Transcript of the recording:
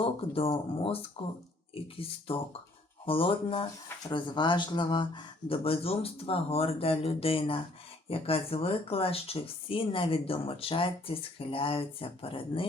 До мозку і кісток, холодна, розважлива, до безумства горда людина, яка звикла, що всі, навіть домочадці, схиляються перед ним.